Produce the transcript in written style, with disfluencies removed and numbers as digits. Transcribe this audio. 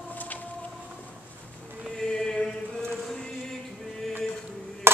In the bleak.